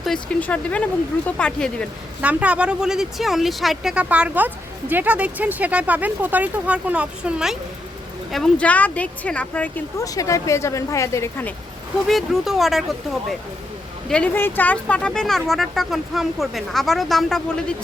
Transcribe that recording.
তো স্ক্রিনশট দিবেন এবং দ্রুত পাঠিয়ে দিবেন। দামটা আবারও বলে দিচ্ছি, অনলি 60 টাকা পার গজ। যেটা দেখছেন সেটাই পাবেন, প্রতারিত হওয়ার কোনো অপশন নাই এবং যা দেখছেন আপনারা কিন্তু সেটাই পেয়ে যাবেন ভাইয়াদের এখানে। খুবই দ্রুত অর্ডার করতে হবে, ডেলিভারি চার্জ পাঠাবেন আর অর্ডারটা কনফার্ম করবেন। আবারও দামটা বলে দিচ্ছি।